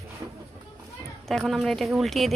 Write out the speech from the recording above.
তো এখন আমরা এটাকে উল্টিয়ে।